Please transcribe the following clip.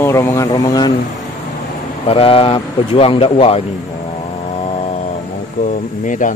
Rombongan-rombongan para pejuang dakwah ini. Wah, mau ke Medan.